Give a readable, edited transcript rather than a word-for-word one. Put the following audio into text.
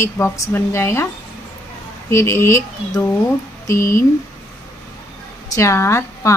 एक बॉक्स बन जाएगा। फिर 1 2 3 4 5।